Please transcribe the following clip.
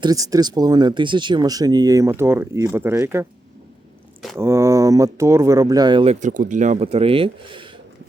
33,5 тисячі. В машині є і мотор, і батарейка. Мотор виробляє електрику для батареї.